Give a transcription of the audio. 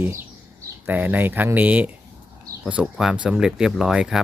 แต่ในครั้งนี้ ประสบความสำเร็จเรียบร้อยครับ